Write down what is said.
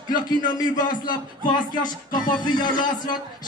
Glock inna me rass lap, fast cash, copper for your ass rat.